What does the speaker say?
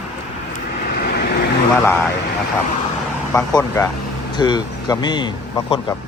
มีมาหลายนะครับ บางคนก็ถือก็มีบางคนก็